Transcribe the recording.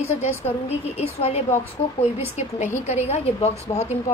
Suggest करूंगी कि इस वाले बॉक्स को कोई भी स्किप नहीं करेगा, ये बॉक्स बहुत इंपॉर्टेंट।